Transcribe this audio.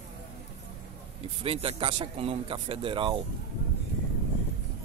Em frente à Caixa Econômica Federal.